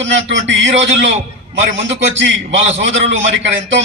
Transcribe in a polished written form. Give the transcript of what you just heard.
ఉన్నటువంటి ఈ రోజుల్లో మరి ముందుకొచ్చి వాళ్ళ సోదరులు మరి ఇక్కడ ఎంతో.